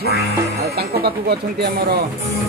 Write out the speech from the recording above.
ଆଉ ତାଙ୍କ ପାଖକୁ ଅଛନ୍ତି ଆମର।